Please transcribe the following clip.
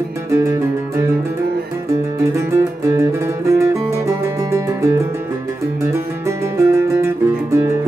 (no speech)